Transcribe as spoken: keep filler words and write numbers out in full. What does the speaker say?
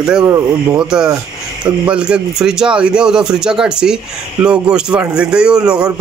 بہت، بلکہ فریجاں آ گئیاں، اودوں فریجاں گھٹ سی، لوک گوشت ونڈ دیندے سی، اوہ لوکاں نوں۔